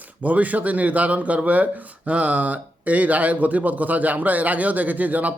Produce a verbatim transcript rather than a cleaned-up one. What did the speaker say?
ভবিষ্যতে নির্ধারণ করবে এই রায়ের গতিপথ কোথায় যায়। আমরা এর আগেও দেখেছি জনাব।